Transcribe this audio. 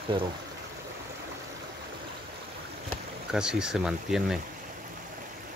Pero casi se mantiene.